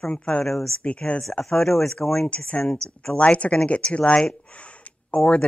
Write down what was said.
from photos, because a photo is going to send, the lights are going to get too light or the